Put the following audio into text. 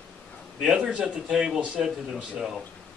The others at the table said to themselves,